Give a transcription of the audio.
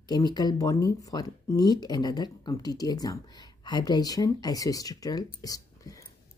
Chemical bonding for NEET and other competitive exam. Hybridization, isostructural.